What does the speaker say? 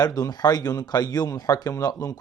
Ferdun, hayyun, kayyumun, hakemun, adlun.